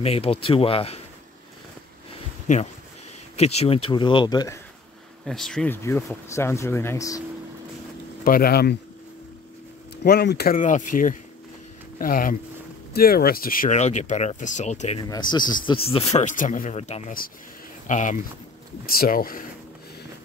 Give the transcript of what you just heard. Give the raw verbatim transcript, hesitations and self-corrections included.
Able to, uh, you know, get you into it a little bit. Yeah, stream is beautiful. Sounds really nice. But, um, why don't we cut it off here? Um, yeah, rest assured, I'll get better at facilitating this. This is, this is the first time I've ever done this. Um, so.